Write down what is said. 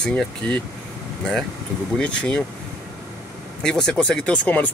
Aqui, né? Tudo bonitinho. E você consegue ter os comandos.